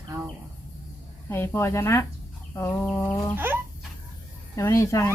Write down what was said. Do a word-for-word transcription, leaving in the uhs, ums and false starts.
เฮา ให้พ่อชนะ โอ้ แต่วันนี้สั่ง